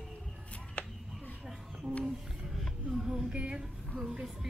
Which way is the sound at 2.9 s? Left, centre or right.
Centre.